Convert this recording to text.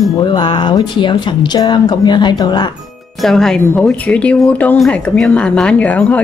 唔會話好似有層漿咁樣喺度啦。就係唔好煮啲烏冬，係咁樣慢慢揚開。